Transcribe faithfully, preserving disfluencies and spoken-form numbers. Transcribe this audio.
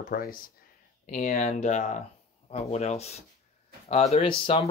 Price. And uh, uh, what else? Uh, there is some.